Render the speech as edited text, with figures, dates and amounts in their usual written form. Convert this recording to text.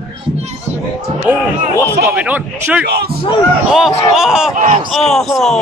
Oh, what's going on? Shoot! Oh, oh, oh!